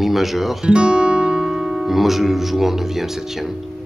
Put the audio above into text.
Mi majeur. Moi je le joue en 9e, 7e.